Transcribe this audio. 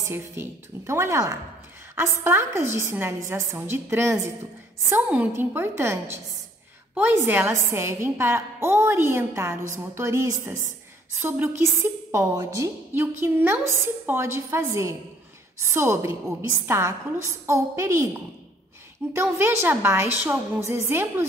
Ser feito. Então, olha lá. As placas de sinalização de trânsito são muito importantes, pois elas servem para orientar os motoristas sobre o que se pode e o que não se pode fazer, sobre obstáculos ou perigo. Então, veja abaixo alguns exemplos.